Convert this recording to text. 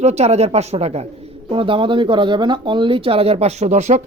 4500 টাকা, কোনো দামাদামি করা যাবে না, অনলি 4500 দর্শক।